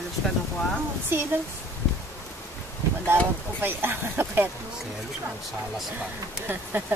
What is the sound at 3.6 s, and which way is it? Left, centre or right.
Speech, right.